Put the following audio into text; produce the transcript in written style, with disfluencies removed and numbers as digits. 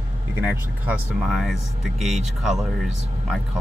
You can actually customize the gauge colors. My